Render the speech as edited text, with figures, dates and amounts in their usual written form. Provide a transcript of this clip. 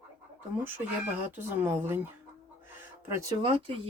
Тому що є багато замовлень. Працювати.